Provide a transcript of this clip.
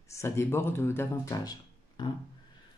Ça déborde davantage. Hein.